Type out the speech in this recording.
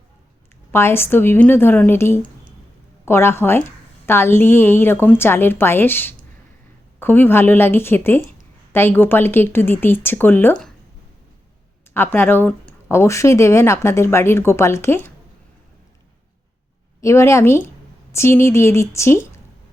পায়েস তো বিভিন্ন ধরনেরই করা হয়, তাল দিয়ে এই রকম চালের পায়েস খুবই ভালো লাগে খেতে, তাই গোপালকে একটু দিতে ইচ্ছে করলো। আপনারাও অবশ্যই দেবেন আপনাদের বাড়ির গোপালকে। এবারে আমি চিনি দিয়ে দিচ্ছি।